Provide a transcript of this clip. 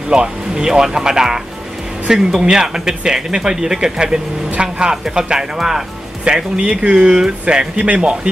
หลอดนีออนธรรมดา ซึ่งตรงเนี้ยมันเป็นแสงที่ไม่ค่อยดีถ้าเกิดใครเป็นช่างภาพจะเข้าใจนะว่า แสงตรงนี้คือแสงที่ไม่เหมาะที่